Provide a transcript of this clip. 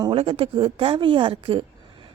உலகத்துக்கு தேவையாக இருக்குது.